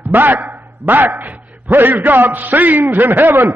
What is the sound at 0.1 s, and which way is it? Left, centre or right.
A man's voice, right.